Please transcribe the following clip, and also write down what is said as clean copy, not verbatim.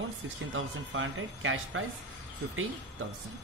16,500, cash prize 15,000.